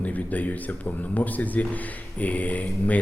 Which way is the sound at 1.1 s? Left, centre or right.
Left.